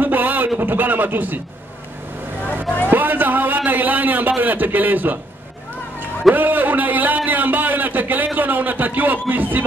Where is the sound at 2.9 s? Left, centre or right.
Right.